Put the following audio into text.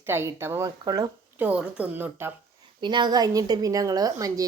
ഇഷ്ടമായിട്ട്. അപ്പോൾ മക്കൾ ചോറ് തിന്നുട്ടോ. പിന്നെ അത് കഴിഞ്ഞിട്ട് പിന്നെ ഞങ്ങൾ മഞ്ചേരി.